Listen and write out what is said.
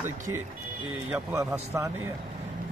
Yapılan hastaneye.